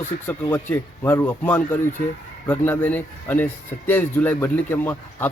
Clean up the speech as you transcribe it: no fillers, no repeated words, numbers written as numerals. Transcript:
શિક્ષકો વચ્ચે મારું અપમાન કર્યું છે પ્રજ્ઞાબેને. અને 27 જુલાઈ બદલી કેમ્પમાં આપ.